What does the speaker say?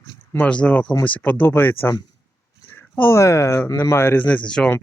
Можливо, комусь і подобається. Але немає різниці, що вам.